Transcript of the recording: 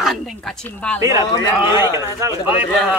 Anden cachimbados. Mira, pues ya, ahí que no se salga.